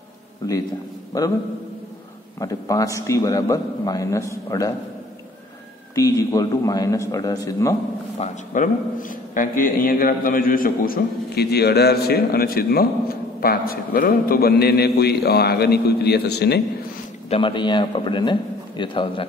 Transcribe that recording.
લેતા, બરાબર? માટે 5 ટી બરાબર -18, T is equal to -18 છેદમાં 5, બરાબર? કારણ કે અહીંયા આગળ તમે જોઈ શકો છો કે જે 18 છે અને છેદમાં 5 છે, બરાબર? તો બંનેને કોઈ આગળની કોઈ ક્રિયા થશે નહીં, એટલા માટે અહીંયા આપણે એને યથાવત રાખીએ.